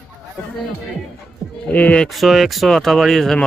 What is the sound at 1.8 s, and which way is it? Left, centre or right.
Speech, centre.